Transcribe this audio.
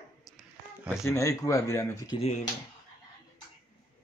Lakini haikuwa vile amefikiria hivyo.